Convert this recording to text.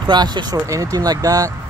Scratches or anything like that.